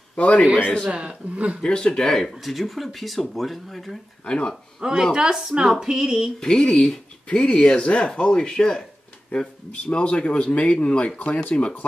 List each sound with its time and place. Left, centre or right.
0.1 s a man's voice: left
0.8 s a man's voice: right
1.3 s speech: right
1.6 s speech: left
2.4 s speech: centre
4.2 s speech: left
4.7 s a woman's voice: centre
6.4 s speech: centre; by 11.5 s left